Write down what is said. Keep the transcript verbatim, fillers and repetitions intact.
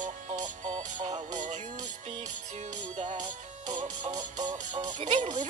How will you speak to that? Did they literally?